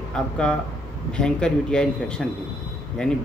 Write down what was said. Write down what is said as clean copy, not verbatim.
आपका भयंकर UTI infection भी, यानी।